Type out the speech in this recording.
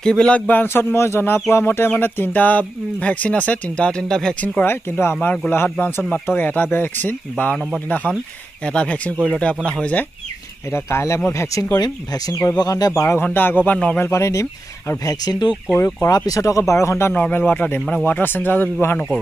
বাকীবিলাক ব্ৰাঞ্চত মই জনা পোৱা মতে মানে তিনিটা ভেকচিন আছে, তিনিটা তিনিটা ভেকচিন কৰায়। কিন্তু আমাৰ গোলাঘাট ব্ৰাঞ্চত মাত্ৰ এটা ভেকচিন, 12 নম্বৰ দিনাখন এটা ভেকচিন কৰিলেতে আপোনাৰ হৈ যায়। এতিয়া কাইলৈ মই ভেকচিন কৰিম। ভেকচিন কৰিবৰ কাৰণে 12 ঘণ্টা আগৰ পৰা নৰ্মেল পানী দিম আৰু ভেকচিনটো কৰাৰ পিছত আকৌ 12 ঘণ্টা নৰ্মেল ৱাটাৰ দিম, মানে ৱাটাৰ চেঞ্জাৰো ব্যৱহাৰ নকৰোঁ।